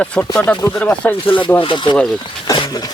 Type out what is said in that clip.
ছোট্ট একটা দুধের বাচ্চা ইনশাল্লাহ দোহান করতে পারবে।